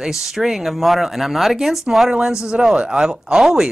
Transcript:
A string of modern, and I'm not against modern lenses at all. I've always